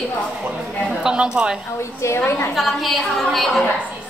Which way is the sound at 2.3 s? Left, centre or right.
Left.